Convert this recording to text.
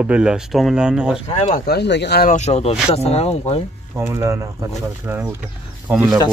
Bellasi tomirlarni hozir Qaymoq, lekin qaymoq sho'g'di. Bittasi qaymoq qo'ying. Tomirlarni haqiqatdan o'ta tomirlar.